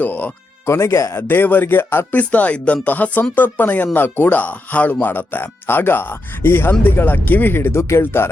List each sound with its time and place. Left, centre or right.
0.0 s speech: left
0.6 s speech: left